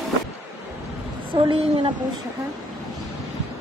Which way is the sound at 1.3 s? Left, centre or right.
Centre.